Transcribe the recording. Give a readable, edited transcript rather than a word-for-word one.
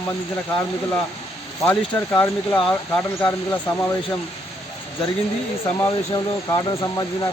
సంబంధించిన కార్మికుల, పాలిస్టర్ కార్మికుల, కాటన్ కార్మికుల సమావేశం జరిగింది. ఈ సమావేశంలో కాటన్ సంబంధించిన